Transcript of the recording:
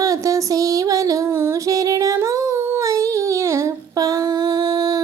సేవలో శరణము అయ్యప్ప.